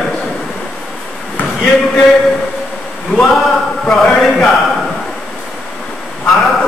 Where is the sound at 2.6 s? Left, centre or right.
Centre.